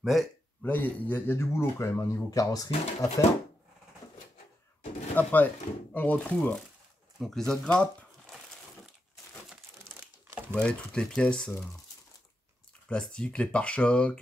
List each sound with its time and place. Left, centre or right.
0.0 s speech: centre
0.6 s speech: left
2.3 s speech: left
5.1 s speech: left; by 7.5 s centre
7.6 s speech: centre
10.5 s speech: centre
12.8 s speech: centre